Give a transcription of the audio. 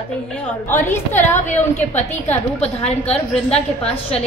हैं और इस तरह वे उनके पति का रूप धारण कर वृंदा के पास चले।